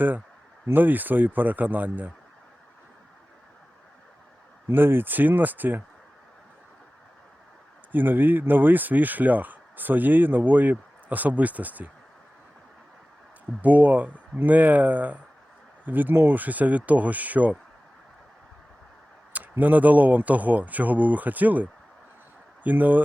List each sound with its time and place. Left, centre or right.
0.7 s speech: right
4.7 s speech: right
7.9 s speech: right
13.6 s speech: right
19.3 s speech: right